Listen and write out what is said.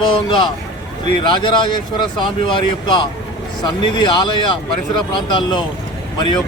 వైభవంగా శ్రీ రాజరాజేశ్వర స్వామి వారి యొక్క సన్నిధి ఆలయ పరిసర ప్రాంతాల్లో మరి.